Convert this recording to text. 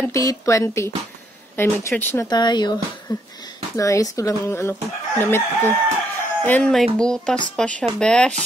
2020. Ay, mag-church na tayo. Naayos ko lang yung ano ko, damit ko. And may butas pa siya, besh.